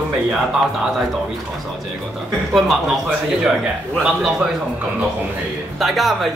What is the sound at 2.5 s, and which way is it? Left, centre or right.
Speech, centre.